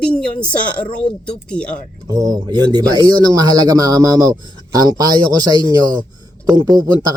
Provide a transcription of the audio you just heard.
Din yun sa road to PR. Oo, yun, di ba? Iyon ang mahalaga, mga kamamaw. Ang payo ko sa inyo, kung pupunta